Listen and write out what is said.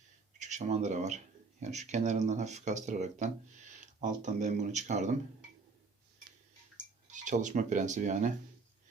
Küçük şamandıra var. Yani şu kenarından hafif kastıraraktan alttan ben bunu çıkardım. Çalışma prensibi yani.